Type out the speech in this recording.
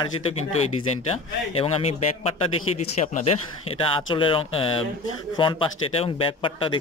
মার্জিত কিন্তু এই ডিজাইনটা। এবং আমি ব্যাক পার্টটা দেখিয়ে দিচ্ছি আপনাদের। এটা আঁচলের ফ্রন্ট পাশটা এটা, এবং ব্যাক পার্টটা।